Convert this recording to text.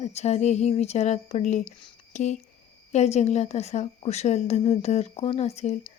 विचारात पडले की या जंगलात असा कुशल धनुर्धर कोण असेल?